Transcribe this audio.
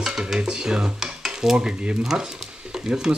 Das Gerät hier vorgegeben hat. Und jetzt müssen